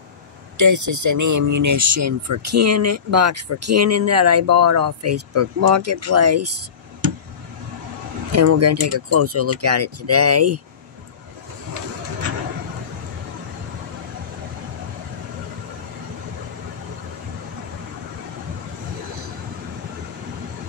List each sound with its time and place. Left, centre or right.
0.6 s speech: right
8.3 s speech: right